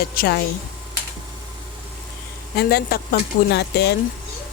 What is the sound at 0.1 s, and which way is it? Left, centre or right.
Speech, left.